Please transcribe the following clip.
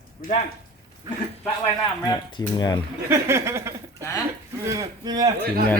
ไม่ใช่ สระว่ายน้ำไหม เนี่ยทีมงาน นี่ ทีมงาน